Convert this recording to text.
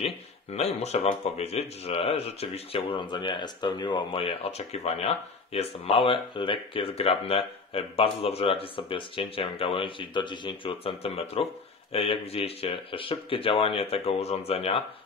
No i muszę Wam powiedzieć, że rzeczywiście urządzenie spełniło moje oczekiwania. Jest małe, lekkie, zgrabne, bardzo dobrze radzi sobie z cięciem gałęzi do 10 cm. Jak widzieliście, szybkie działanie tego urządzenia.